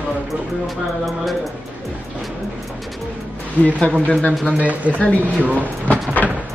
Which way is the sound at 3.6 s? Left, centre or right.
Left.